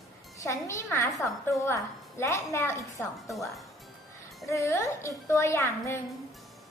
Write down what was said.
ฉันมีหมาสองตัว และแมวอีกสองตัว หรืออีกตัวอย่างหนึ่ง